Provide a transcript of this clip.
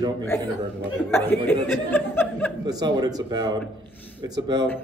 Don't mean kindergarten level, right? Like that's not what it's about. It's about